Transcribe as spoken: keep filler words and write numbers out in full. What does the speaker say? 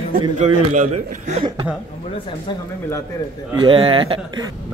इनको भी मिला दे। हम बोले सैमसंग हमें मिलाते रहते हैं। ये।